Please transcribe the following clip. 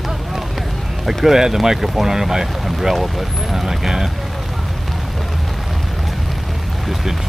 I could have had the microphone under my umbrella, but I'm like, eh. Just didn't.